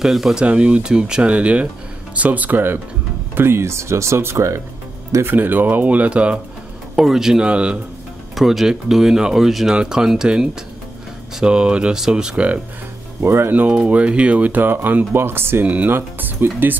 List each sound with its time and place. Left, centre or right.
0.0 s speech: centre; by 4.5 s right
5.2 s speech: right
8.4 s speech: centre
13.2 s speech: right
13.7 s speech: centre; by 15.6 s right
15.6 s speech: right